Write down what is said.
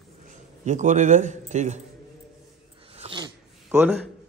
ये कौन इधर? ठीक है, कौन है?